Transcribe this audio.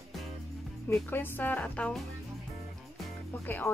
Milk cleanser atau pakai.